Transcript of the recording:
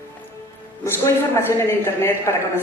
Buscó información en Internet para conocer.